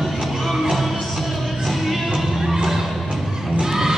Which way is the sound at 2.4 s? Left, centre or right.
Centre.